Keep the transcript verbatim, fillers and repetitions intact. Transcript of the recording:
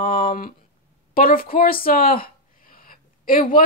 Um, but of course, uh, it was.